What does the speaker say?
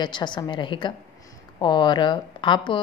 अच्छा समय रहेगा और आप।